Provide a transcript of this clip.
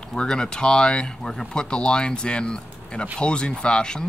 We're gonna put the lines in opposing fashion.